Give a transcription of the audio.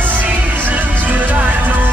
Seasons, but I know.